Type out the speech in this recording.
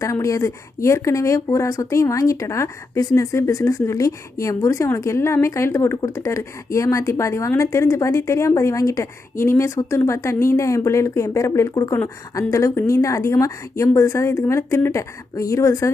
தர முடியாது. ஏற்கனவே பூரா சொத்தையும் வாங்கிட்டடா. பிஸ்னஸ்ன்னு சொல்லி என் புருஷன் உனக்கு எல்லாமே கையெழுத்து போட்டு கொடுத்துட்டாரு. ஏமாற்றி பாதி வாங்கினா தெரிஞ்சு பாதி தெரியாமல் பாதி வாங்கிட்டேன். இனிமேல் சொத்துன்னு பார்த்தா நீ தான் என் பிள்ளைகளுக்கு என் பேர பிள்ளைகளுக்கு கொடுக்கணும். அந்தளவுக்கு நீ தான் அதிகமாக 80% மேலே தின்னுட்ட. 20%